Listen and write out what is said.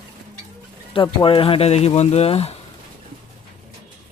তারপরের হাঁড়িটা দেখি বন্ধুরা।